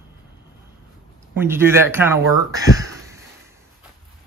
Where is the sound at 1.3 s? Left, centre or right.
Centre.